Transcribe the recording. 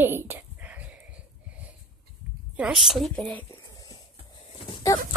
And I sleep in it.